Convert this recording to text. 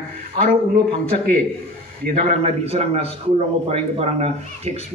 Aro uno pangchake dedrangna, bi·sarangna, school-rango poraienggiparangna text